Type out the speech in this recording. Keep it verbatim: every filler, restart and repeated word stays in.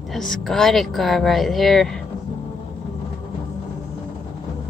That's Scotty car right here.